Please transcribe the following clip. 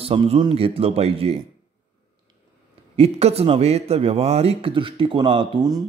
समजून घेतलं पाहिजे. इतकंच नव्हे तर व्यावहारिक दृष्टिकोनातून.